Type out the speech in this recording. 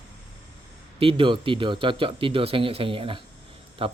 Tido, tido, cocok tido sengek-sengek nah.